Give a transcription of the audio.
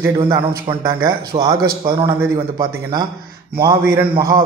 Date வந்து announce பண்ணிட்டாங்க. So August 11ஆம் தேதி வந்து பார்த்தீங்கன்னா மாவீரன் மகா.